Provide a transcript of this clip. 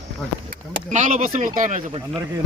నాలుగు బస్సులు వెళ్తాయని చెప్పండి. అందరికీ.